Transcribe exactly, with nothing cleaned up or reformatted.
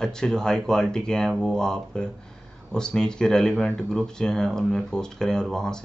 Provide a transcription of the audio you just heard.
अच्छे जो high quality के हैं, वो आप उस नीच के रेलिवेंट ग्रुप्स जो हैं, उनमें पोस्ट करें और वहाँ से।